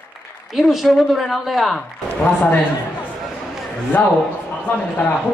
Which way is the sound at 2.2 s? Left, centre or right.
Left.